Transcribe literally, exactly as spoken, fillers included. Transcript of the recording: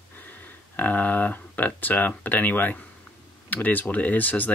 Uh, but, uh, but anyway, it is what it is, as they